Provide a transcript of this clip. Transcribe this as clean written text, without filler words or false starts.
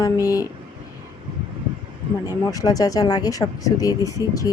আমি মানে মশলা যা যা লাগে সব কিছু দিয়ে দিছি।